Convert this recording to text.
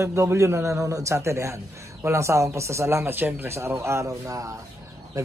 OFW na nanonood sa atin, ayan. Walang sawang pasasalamat syempre sa araw-araw na.